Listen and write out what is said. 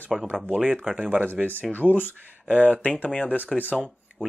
Você pode comprar boleto, cartão em várias vezes sem juros. Tem também na descrição o